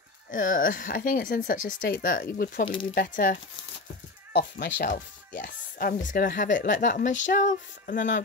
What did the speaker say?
I think it's in such a state that it would probably be better off my shelf. Yes, I'm just going to have it like that on my shelf, and then I'll